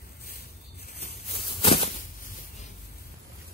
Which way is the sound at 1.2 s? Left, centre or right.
Centre.